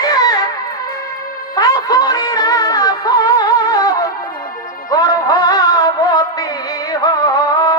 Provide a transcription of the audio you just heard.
শাশুড়িরা সব গর্ভবতী।